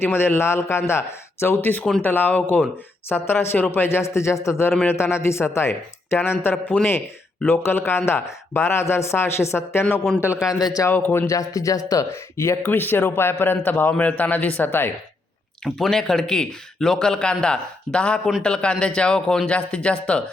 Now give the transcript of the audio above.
मध्ये लाल कांदा 34 क्विंटल आवक होऊन 1700 रुपये जास्तीत जास्त दर मिळताना दिसत आहे. त्यानंतर पुणे लोकल कांदा 12,697 क्विंटल कांद्याची आवक होऊन जास्तीत जास्त 2100 रुपयापर्यंत भाव मिळताना दिसत आहे. पुणे खडकी लोकल कांदा 10 क्विंटल कांद्याची आवक होऊन जास्तीत जास्त.